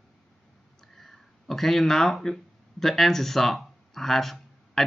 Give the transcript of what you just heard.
Okay, you now the ancestor have.